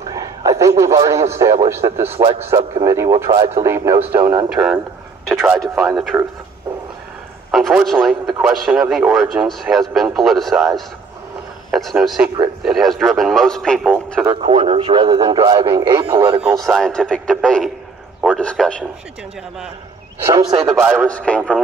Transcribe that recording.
I think we've already established that the select subcommittee will try to leave no stone unturned to try to find the truth. Unfortunately, the question of the origins has been politicized. That's no secret. It has driven most people to their corners rather than driving apolitical scientific debate or discussion. 是警犬吗？ Some say the virus came from